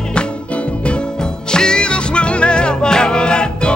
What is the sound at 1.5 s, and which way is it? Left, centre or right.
Music, left.